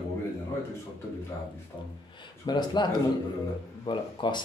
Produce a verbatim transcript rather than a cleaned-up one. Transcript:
Mi legyen rajta, és a többit rábíztam. Mert azt látom, hogy vala.